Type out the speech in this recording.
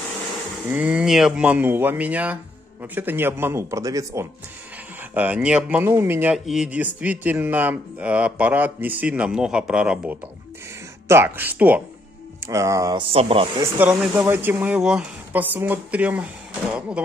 Не обманула меня. Вообще-то не обманул, продавец он. Не обманул меня, и действительно аппарат не сильно много проработал. Так, что? С обратной стороны давайте мы его посмотрим. Ну,